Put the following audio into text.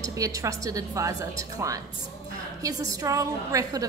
To be a trusted advisor to clients. He has a strong record of